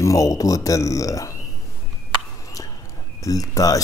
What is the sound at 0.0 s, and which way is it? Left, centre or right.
Speech, left.